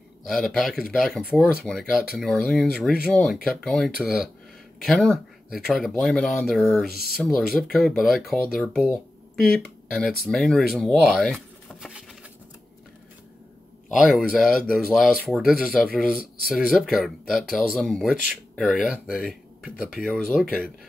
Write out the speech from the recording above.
I had a package back and forth. When it got to New Orleans Regional and kept going to the Kenner, they tried to blame it on their similar zip code, but I called their bull beep, and it's the main reason why I always add those last four digits after the city zip code. That tells them which area the PO is located.